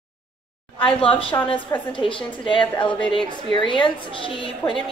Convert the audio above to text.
I love Shauna's presentation today at the Elevated Experience. She pointed me